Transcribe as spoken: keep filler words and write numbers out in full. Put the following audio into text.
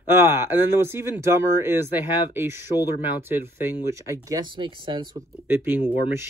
Ah, and then what's even dumber is they have a shoulder-mounted thing, which I guess makes sense with it being War Machine.